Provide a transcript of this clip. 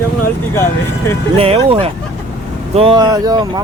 લે, એવું હે તો જો.